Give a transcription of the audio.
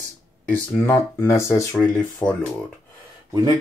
Is not necessarily followed. We need